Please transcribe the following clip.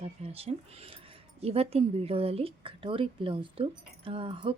Fashion. ಇವತ್ತಿನ ವಿಡಿಯೋದಲ್ಲಿ katori ಬ್ಲೌಸ್ದು hook.